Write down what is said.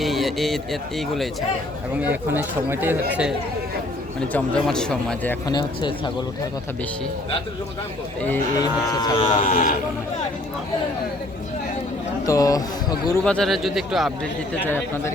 এইগুলোই ছাগল। এবং এখন সময়টাই হচ্ছে মানে জমজমাট সময়, যে এখনই হচ্ছে ছাগল ওঠার কথা বেশি। এই হচ্ছে ছাগল, আর কোনো ছাগল নাই। তো গরু বাজারে যদি একটু আপডেট দিতে যাই আপনাদের।